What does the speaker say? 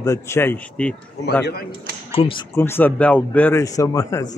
De ceai, știi? Dar cum să beau bere și să mă.